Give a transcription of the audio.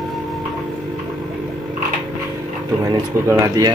तो मैंने इसको गला दिया।